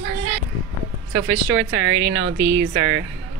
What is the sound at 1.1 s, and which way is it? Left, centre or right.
Speech, right.